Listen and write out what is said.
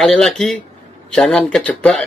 Sekali lagi, jangan kejebak.